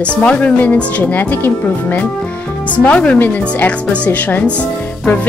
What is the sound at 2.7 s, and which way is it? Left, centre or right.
Speech, left.